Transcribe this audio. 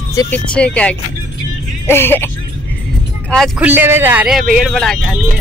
जे पीछे क्या आज खुले में जा रहे हैं, भीड़ भड़ाका नहीं है।